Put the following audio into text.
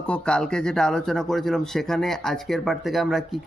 কালকে যেটা আলোচনা করেছিলাম সেখানে আজকের পাঠ থেকে আমরা কি